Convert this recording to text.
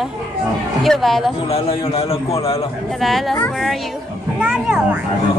又来了。又来了，又来了，过来了。又来了，Where are you?